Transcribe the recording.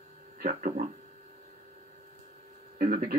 Chapter 1. In the beginning.